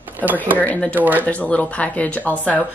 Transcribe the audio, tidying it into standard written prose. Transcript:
Over here in the door, there's a little package also.